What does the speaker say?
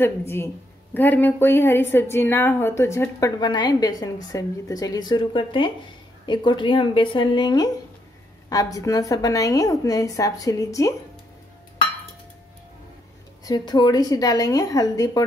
सब्जी। घर में कोई हरी सब्जी ना हो तो झटपट बनाएं बेसन की सब्जी। तो चलिए शुरू करते हैं। एक कटोरी हम बेसन लेंगे, आप जितना सा बनाएंगे उतने हिसाब से लीजिए। इसमें थोड़ी सी डालेंगे हल्दी पाउडर।